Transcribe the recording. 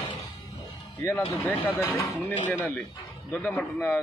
ಏನಾದರೂ ಬೇಕಾದಲ್ಲಿ ಮುಂದಿನ ದಿನದಲ್ಲಿ ದೊಡ್ಡ ಮಟ್ಟದ.